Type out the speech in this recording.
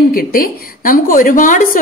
കിട്ടി. നമുക്ക് ഒരുപാട്.